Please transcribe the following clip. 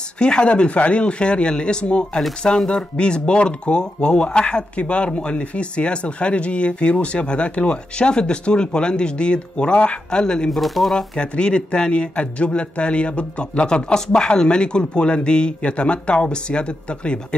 في حدا من فاعلين الخير يلي اسمه ألكسندر بيزبوردكو، وهو أحد كبار مؤلفي السياسة الخارجية في روسيا بهذاك الوقت، شاف الدستور البولندي جديد وراح قال للإمبراطورة كاترين الثانية الجملة التالية بالضبط: لقد أصبح الملك البولندي يتمتع بالسيادة تقريبا.